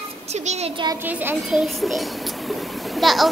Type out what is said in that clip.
To be the judges and taste it. The